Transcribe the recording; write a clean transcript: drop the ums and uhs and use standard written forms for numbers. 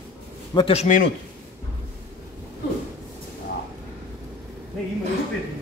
Imate još minut. Ne, ima još 5 minuta.